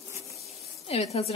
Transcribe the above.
Evet, hazır.